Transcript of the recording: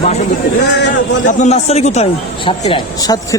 আপনার নার্সারি কোথায়? সাতক্ষীরায়। সাতক্ষীরা।